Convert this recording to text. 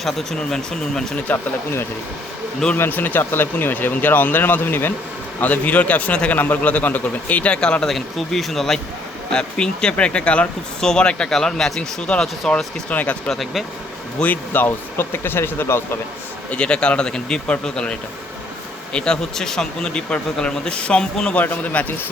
7 হচ্ছে নূর ম্যানশন, নূর ম্যানশনের চারতলায় পূর্ণিমা শাড়ি, নূর ম্যানশনের চারতলায় পূর্ণিমা শাড়ি। এবং যারা অনলাইনের মাধ্যমে নেবেন, আমাদের ভিডিওর ক্যাপশনে থাকা নাম্বারগুলোতে কন্ট্যাক্ট করবেন। এইটার কালারটা দেখেন, খুবই সুন্দর, লাইক পিঙ্ক টাইপের একটা কালার, খুব সোবার একটা কালার, ম্যাচিং সুতার হচ্ছে সরস্কি স্টোনের কাজ করা থাকবে উইথ ব্লাউজ। প্রত্যেকটা শাড়ির সাথে ব্লাউজ পাবেন। এই যেটা কালারটা দেখেন, deep purple colour. এটা হচ্ছে সম্পূর্ণ ডিপ পার্পল কালারের মধ্যে, সম্পূর্ণ বডিটার মধ্যে ম্যাচিং।